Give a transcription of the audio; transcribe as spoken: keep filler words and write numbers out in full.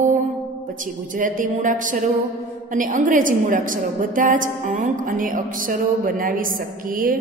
પછી ગુજરાતી મૂળાક્ષરો અને અંગ્રેજી મૂળાક્ષરો, બધા જ અંક અને અક્ષરો બનાવી શકીએ.